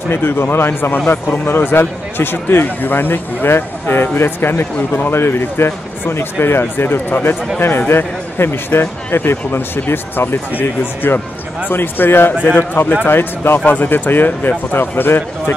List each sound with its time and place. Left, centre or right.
0.1 s speech: left
4.7 s speech: left
5.1 s speech: left